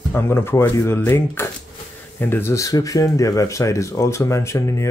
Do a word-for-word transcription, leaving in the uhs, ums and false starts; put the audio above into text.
I'm gonna provide you the link in the description. Their website is also mentioned in here.